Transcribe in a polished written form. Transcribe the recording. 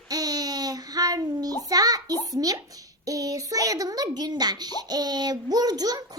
Harnisa ismim. Soyadım da Günden. Burcum.